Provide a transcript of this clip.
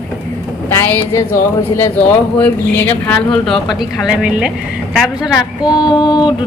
তাই যে জ্বৰ হৈছিলে, জ্বৰ হৈ ধুনীয়াকৈ ভাল হ'ল, দৰৱ পাতি খালে মেলিলে। তাৰপিছত আকৌ।